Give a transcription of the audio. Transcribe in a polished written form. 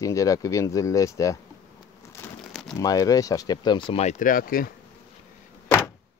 Stingerea că vin zilele astea mai răși, așteptăm să mai treacă.